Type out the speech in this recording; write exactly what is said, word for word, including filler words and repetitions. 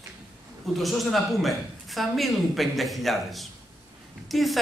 Ούτως ώστε να πούμε, θα μείνουν πενήντα χιλιάδες. Τι θα